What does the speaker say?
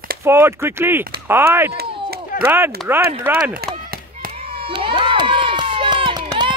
Forward quickly. Hide. Run, run, run.